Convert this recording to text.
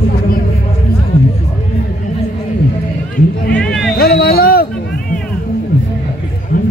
चलो भाई लोग।